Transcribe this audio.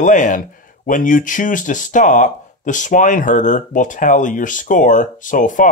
Land. When you choose to stop, the Swineherder will tally your score so far.